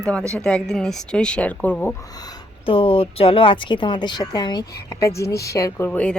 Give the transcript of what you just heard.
তোমাদের সাথে একদিন নিশ্চয়ই শেয়ার করব। তো চলো আজকে তোমাদের সাথে আমি একটা জিনিস শেয়ার করব। এই।